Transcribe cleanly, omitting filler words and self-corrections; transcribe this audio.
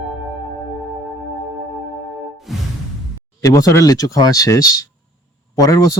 এবছরের লিচু খাওয়া শেষ, পরের বছর।